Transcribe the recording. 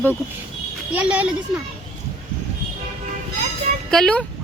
बघू. Yellow yellow दिस ना. कलू.